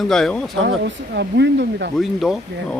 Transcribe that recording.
가요? 무인도입니다. 무인도? 예.